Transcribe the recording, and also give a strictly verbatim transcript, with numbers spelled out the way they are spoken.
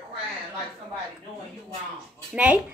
Crying like somebody doing you wrong. Nay.